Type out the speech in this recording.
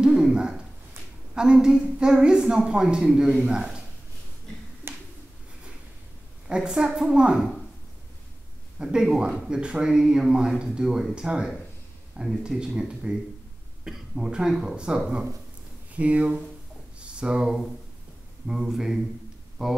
Doing that. And indeed, there is no point in doing that. Except for one, a big one. You're training your mind to do what you tell it, and you're teaching it to be more tranquil. So, look, heel, so, moving,